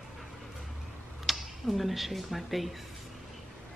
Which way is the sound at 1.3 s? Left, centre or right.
Centre.